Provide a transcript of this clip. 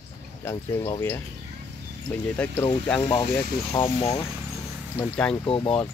ឆ្អឹងជើងរបស់វាបើនិយាយទៅគ្រោងឆ្អឹងរបស់វាគឺហមហ្មងមិនចាញ់គោបរ។